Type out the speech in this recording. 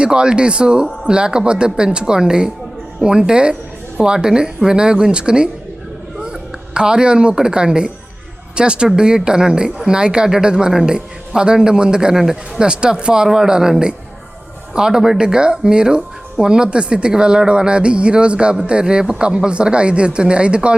Qualities లేకపోతే పెంచుకోండి, ఉంటే వాటిని వినియోగించుకుని కార్యోన్ముఖుడు కండి. Just do it అనండి, నైక్ అడ్వర్టైజ్మెంట్ అనండి, పదండి ముందుకు అనండి, the step forward అనండి. ఆటోమేటిక్గా మీరు ఉన్నత స్థితికి వెళ్ళడం అనేది ఈ రోజు కాకపోతే రేపు కంపల్సరీగా 5 అవుతుంది. 5.